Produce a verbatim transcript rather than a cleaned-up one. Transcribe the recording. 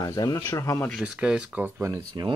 I'm not sure how much this case cost when it's new.